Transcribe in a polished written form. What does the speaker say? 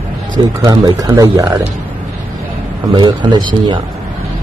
这颗还没看到芽的，还没有看到新芽。